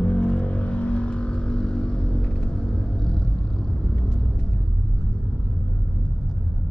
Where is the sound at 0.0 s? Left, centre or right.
Centre.